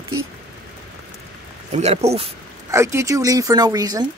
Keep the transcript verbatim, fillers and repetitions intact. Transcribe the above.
And we got a poof. All right, did you leave for no reason?